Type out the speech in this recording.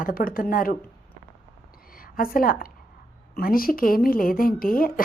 బాధపడుతున్నారు. అసలు మనిషికి ఏమీ లేదేంటి?